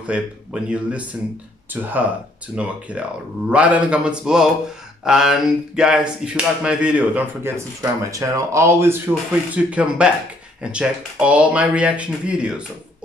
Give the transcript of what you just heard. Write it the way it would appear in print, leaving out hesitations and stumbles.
Clip when you listen to her, to Noa Kirel? Write in the comments below. And guys, if you like my video, don't forget to subscribe my channel. Always feel free to come back and check all my reaction videos of